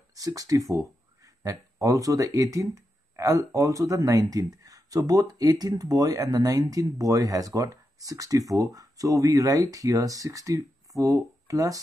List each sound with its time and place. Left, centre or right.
0.1 s speech: right